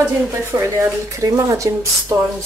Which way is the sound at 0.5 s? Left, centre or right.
Right.